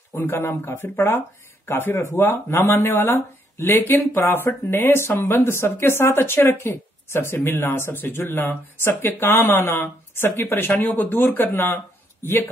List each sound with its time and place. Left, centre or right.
0.3 s speech: left
0.7 s speech: left